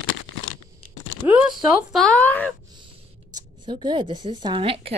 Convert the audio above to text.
Ooh, so far, so good. This is Sonic.